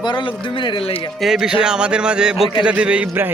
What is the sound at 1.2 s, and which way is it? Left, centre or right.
A man's voice, centre.